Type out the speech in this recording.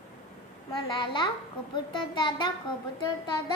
म्हणाला, कबूतर दादा, कबूतर दादा.